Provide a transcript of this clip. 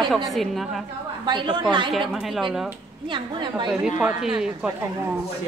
ท็อกซินนะคะ อุปกรณ์แกะมาให้เราแล้ว เอาไปวิเคราะห์ที่กทม.